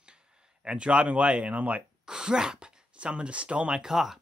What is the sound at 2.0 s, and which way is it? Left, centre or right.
Speech, centre.